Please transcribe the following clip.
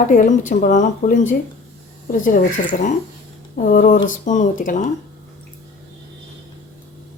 எலுமிச்சம்பழம்லாம் புழிஞ்சி ஃப்ரிட்ஜில் வச்சுருக்கிறேன். ஒரு ஒரு ஸ்பூன் ஊற்றிக்கலாம்.